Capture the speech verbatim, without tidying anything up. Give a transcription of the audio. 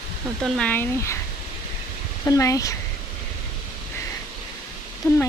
ต้นไม้นี่ ต้นไม้ ต้นไม้